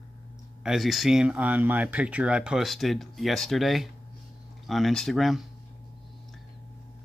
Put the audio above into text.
As you've seen on my picture I posted yesterday on Instagram.